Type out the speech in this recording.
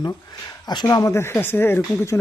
আসলে আমাদের কাছে এরকম কিছু।